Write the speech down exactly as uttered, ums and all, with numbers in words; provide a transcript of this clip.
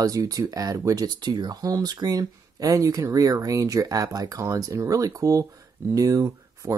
Allows you to add widgets to your home screen, and you can rearrange your app icons in really cool new